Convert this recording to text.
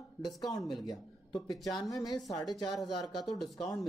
Discount मिल गया। तो 95 में 4,500 का तो डिस्काउंट।